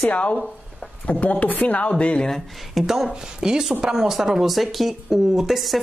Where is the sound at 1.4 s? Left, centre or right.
Left.